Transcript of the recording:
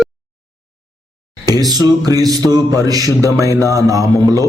యేసుక్రీస్తు పరిశుద్ధమైన నామములో.